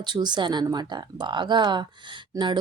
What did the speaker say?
చూశాను అనమాట. బాగా.